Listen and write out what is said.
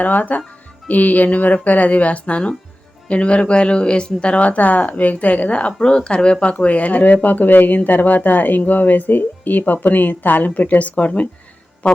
తర్వాత ఈ ఎండుమిరపకాయలు అది వేస్తున్నాను. ఎండుమిరపకాయలు వేసిన తర్వాత వేగుతాయి కదా, అప్పుడు కరివేపాకు వేయాలి. కరివేపాకు వేగిన తర్వాత ఇంగువ వేసి ఈ పప్పుని తాలింపు పెట్టేసుకోవడమే.